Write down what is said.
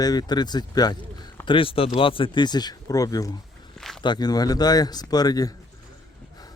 935. 320 тисяч пробігу. Так він виглядає спереді.